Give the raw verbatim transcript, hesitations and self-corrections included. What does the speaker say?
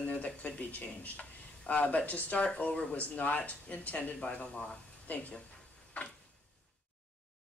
There that could be changed. Uh, but to start over was not intended by the law. Thank you.